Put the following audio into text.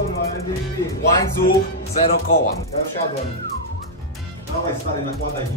Łańcuch, zero koła. Ja już jadłem. Dawaj stary, nakładaj.